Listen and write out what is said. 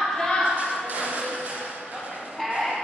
Jump. Okay.